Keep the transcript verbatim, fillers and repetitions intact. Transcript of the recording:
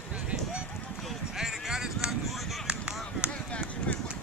Hey, the guy that's not going gonna be the linebacker.